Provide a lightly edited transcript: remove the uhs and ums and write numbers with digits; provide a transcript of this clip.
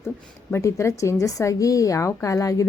But ಈ ಥರ changes ಆಗಿ ಯಾವ ಕಾಲ ಆಗಿದೆ.